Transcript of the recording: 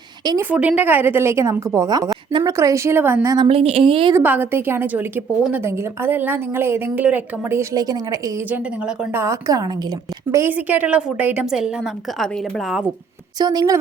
ഇനി ഫുഡിന്റെ കാര്യത്തിലേക്ക് നമുക്ക് പോകാം. നമ്മൾ ക്രൊയേഷ്യയിൽ വന്ന് നമ്മളിനി ഏത് ഭാഗത്തേക്കാണ് ജോലിക്ക് പോകുന്നതെങ്കിലും, അതല്ല നിങ്ങൾ ഏതെങ്കിലും ഒരു അക്കോമഡേഷനിലേക്ക് നിങ്ങളുടെ ഏജൻറ്റ് നിങ്ങളെ കൊണ്ടാക്കുകയാണെങ്കിലും ബേസിക് ആയിട്ടുള്ള ഫുഡ് ഐറ്റംസ് എല്ലാം നമുക്ക് അവൈലബിൾ ആവും. സോ നിങ്ങൾ